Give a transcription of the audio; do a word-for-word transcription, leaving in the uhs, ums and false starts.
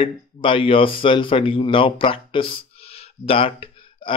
By yourself and you now practice that.